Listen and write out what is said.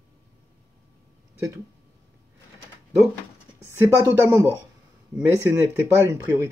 C'est tout. Donc, c'est pas totalement mort, mais ce n'était pas une priorité.